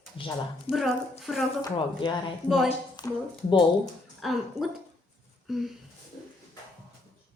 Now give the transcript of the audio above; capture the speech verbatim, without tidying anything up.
Жаба. Брог. Frog. Frog, жарайды. Boy. Ball. Ball. Um, good.